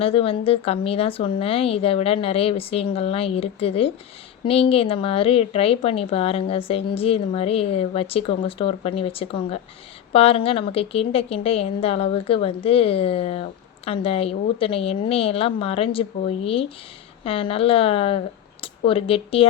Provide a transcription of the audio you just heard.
அது வந்து கம்மி தான் சொன்னேன். இதை விட நிறைய விஷயங்கள்லாம் இருக்குது. நீங்கள் இந்த மாதிரி ட்ரை பண்ணி பாருங்கள். செஞ்சு இந்த மாதிரி வச்சுக்கோங்க, ஸ்டோர் பண்ணி வச்சுக்கோங்க. பாருங்கள், நமக்கு கிண்ட கிண்ட எந்த அளவுக்கு வந்து அந்த ஊற்றின எண்ணெயெல்லாம் மறைஞ்சு போய் நல்லா ஒரு கெட்டியாக.